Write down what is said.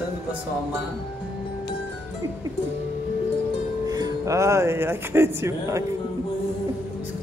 Com a sua má. Ai, ai, que demais.